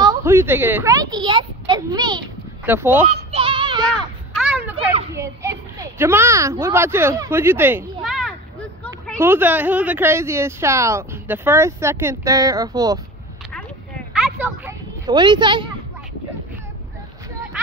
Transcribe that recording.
Who you think it is? Craziest is me. The fourth? No, I'm the craziest. It's me. Jamon, what about you? What do you think? Mom, let's go crazy. Who's the craziest child? The first, second, third, or fourth? I'm third. I'm so crazy. What do you say?